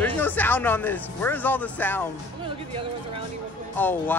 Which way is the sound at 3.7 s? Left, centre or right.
Centre.